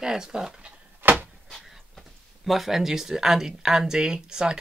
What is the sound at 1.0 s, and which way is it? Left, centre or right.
Cupboard open or close, right.